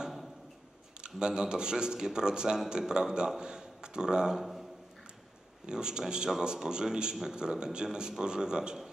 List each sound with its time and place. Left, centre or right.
1.0 s a man's voice: centre
5.7 s a man's voice: right